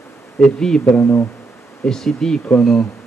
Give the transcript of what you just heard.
E vibrano e si dicono.